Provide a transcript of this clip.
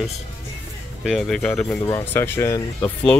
But yeah, they got him in the wrong section. The Flow.